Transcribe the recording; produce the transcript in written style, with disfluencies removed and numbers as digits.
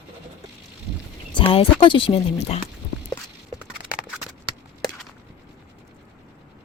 잘 섞어주시면 됩니다.